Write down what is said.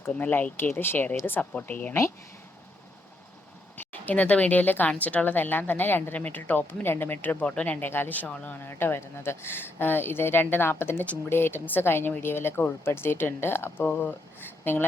ഒന്ന് ലൈക്ക് ചെയ്ത് ഷെയർ ചെയ്ത് സപ്പോർട്ട് ചെയ്യണേ. ഇന്നത്തെ വീഡിയോയിൽ കാണിച്ചിട്ടുള്ളതെല്ലാം തന്നെ 2.5 മീറ്റർ ടോപ്പും 2 മീറ്റർ ബോട്ടും 2.25 ഷോളുമാണ് കേട്ടോ വരുന്നത്. ഇത് 2.40-ന്റെ ചുങ്കുടി ഐറ്റംസ് കഴിഞ്ഞ വീഡിയോയിലൊക്കെ ഉൾപ്പെടുത്തിയിട്ടുണ്ട്. അപ്പോൾ നിങ്ങൾ